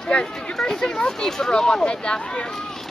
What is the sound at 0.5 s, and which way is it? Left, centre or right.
Speech, centre.